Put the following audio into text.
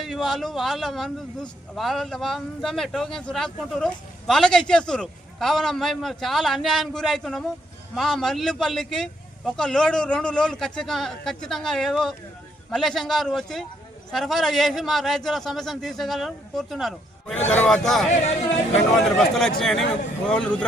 వాళ్ళు వాళ్ళ మందు వాళ్ళ వందమే టోకెన్స్ రాసుకుంటారు, వాళ్ళకే ఇచ్చేస్తారు. కావున మేము చాలా అన్యాయానికి గురి అవుతున్నాము. మా మల్లిపల్లికి ఒక లోడు 2 లోడ్లు ఖచ్చితంగా ఏవో మల్లేశం గారు వచ్చి సరఫరా చేసి మా రైతుల సమస్యను తీసేయగలని కోరుతున్నారు. పోయిన తర్వాత 200 బస్తాలు వచ్చినాయని.